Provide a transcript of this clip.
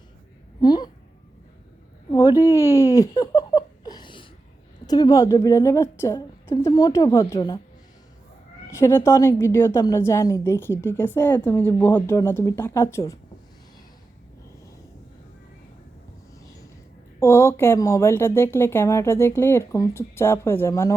হুম, ওরে তুমি ভদ্র বিড়ালের বাচ্চা, তুমি তো মোটেও ভদ্র না। সেটা তো অনেক ভিডিওতে আমরা জানি, দেখি, ঠিক আছে? তুমি যে ভদ্র না, তুমি টাকা চোর। ও মোবাইলটা দেখলে, ক্যামেরাটা দেখলে এরকম চুপচাপ হয়ে যায়, মানে।